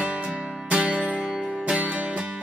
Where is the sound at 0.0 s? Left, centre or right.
Right.